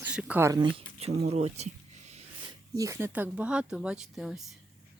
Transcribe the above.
Шикарний в цьому році. Їх не так багато, бачите, ось.